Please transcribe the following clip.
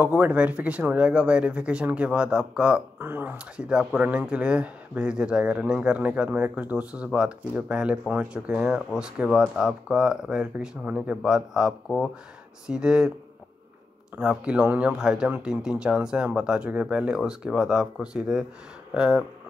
Document verification हो जाएगा। Verification के बाद आपका सीधे आपको रनिंग के लिए भेज दिया जाएगा। रनिंग करने के बाद मैंने कुछ दोस्तों से बात की जो पहले पहुंच चुके हैं। उसके बाद आपका वेरिफिकेशन होने के बाद आपको सीधे आपकी long jump, high jump 3-3 chance है, हम बता चुके हैं पहले। उसके बाद आपको सीधे।